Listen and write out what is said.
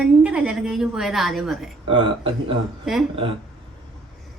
എന്റെ കല്യാണം കഴിഞ്ഞ് പോയത് ആദ്യം പറയാം. ആ ആ. ഏ? ആ.